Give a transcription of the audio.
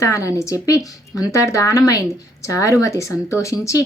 చెప్పి అంతర్ధానమైంది. చారుమతి సంతోషించి.